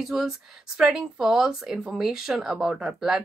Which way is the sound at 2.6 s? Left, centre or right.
Centre.